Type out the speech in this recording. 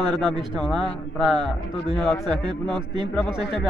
Galera da Mistão lá, pra todos nós lá do Sertão, pro nosso time, pra vocês também.